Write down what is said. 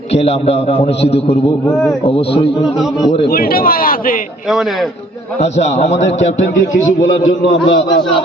খেলা আমরা অনুষ্ঠিত করব অবশ্যই। ওরে আচ্ছা, আমাদের ক্যাপ্টেনকে কিছু বলার জন্য আমরা।